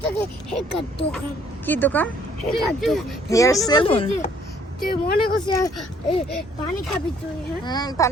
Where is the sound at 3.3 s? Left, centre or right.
Centre.